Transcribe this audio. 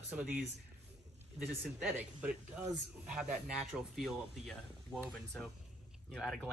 Some of these, this is synthetic, but it does have that natural feel of the woven. So, you know, at a glance.